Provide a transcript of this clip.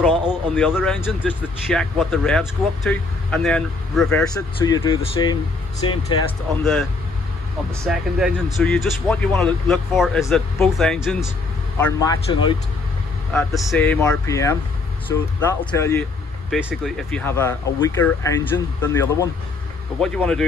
Throttle on the other engine just to check what the revs go up to, and then reverse it so you do the same test on the second engine. So what you want to look for is that both engines are matching out at the same RPM. So that'll tell you basically if you have a weaker engine than the other one. But what you want to do